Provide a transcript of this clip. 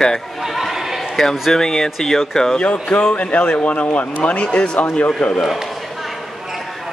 Okay, I'm zooming into Yoko. Yoko and Elliot one-on-one. Money is on Yoko though.